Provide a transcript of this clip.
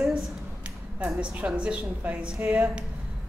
And this transition phase here.